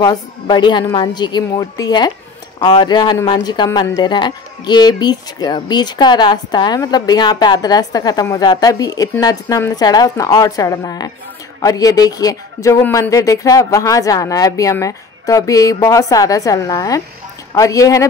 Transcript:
बहुत बड़ी हनुमान जी की मूर्ति है और हनुमान जी का मंदिर है। ये बीच का रास्ता है, मतलब यहाँ पे आधा रास्ता ख़त्म हो जाता है। अभी इतना जितना हमने चढ़ा है उतना और चढ़ना है। और ये देखिए जो वो मंदिर दिख रहा है वहाँ जाना है अभी हमें, तो अभी बहुत सारा चलना है। और ये है ना।